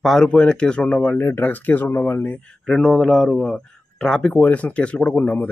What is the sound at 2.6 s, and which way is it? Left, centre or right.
Speech, centre.